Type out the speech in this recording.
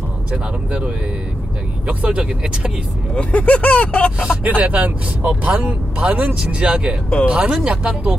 제 나름대로의 굉장히 역설적인 애착이 있습니다. 그래서 약간 반은 진지하게, 반은 약간 또.